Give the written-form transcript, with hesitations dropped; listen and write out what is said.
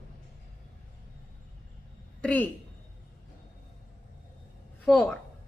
3, 4.